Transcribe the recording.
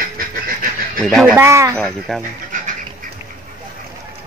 13. 13. Rồi chiều cao lên.